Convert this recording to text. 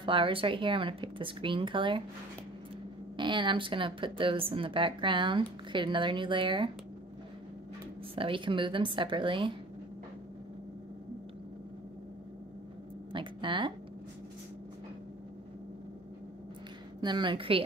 Flowers right here. I'm going to pick this green color and I'm just going to put those in the background, create another new layer so that we can move them separately like that. And then I'm going to create